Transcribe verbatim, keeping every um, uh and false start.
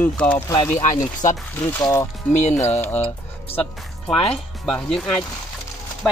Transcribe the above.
ក៏ផ្លែវាអាចនឹងផ្សិត ឬក៏មានផ្សិតផ្លែ បាទ យើងអាច